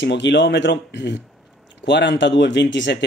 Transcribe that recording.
Chilometro 42,27.